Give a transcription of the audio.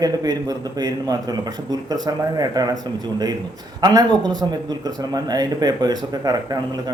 പേരും വെറുതെ പേരിന് മാത്രമേ ഉള്ളൂ. പക്ഷേ ദുൽഖർ സൽമാനെ വേട്ടയാടാൻ ശ്രമിച്ചുകൊണ്ടേയിരുന്നു. അങ്ങനെ നോക്കുന്ന സമയത്ത് ദുൽഖർ സൽമാൻ അതിന്റെ പേപ്പേഴ്സൊക്കെ കറക്റ്റ് ആണെന്നുള്ള.